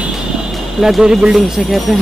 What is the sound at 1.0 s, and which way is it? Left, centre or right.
Speech, centre.